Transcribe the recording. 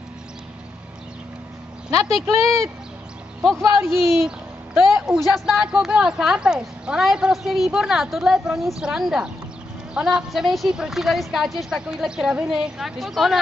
Na ty klid! Pochval jí! To je úžasná kobyla, chápeš? Ona je prostě výborná, tohle je pro ní sranda. Ona přemýšlí, proč jí tady skáčeš takovýhle kraviny, když ona